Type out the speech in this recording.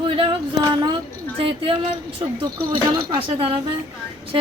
বুড়া হোক জোয়ান হোক, যেহেতু আমার সুখ দুঃখ বুঝে আমার পাশে দাঁড়াবে। সে।